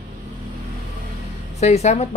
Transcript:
Say samat.